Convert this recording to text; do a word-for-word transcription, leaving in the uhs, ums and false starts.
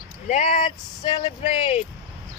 Let's celebrate!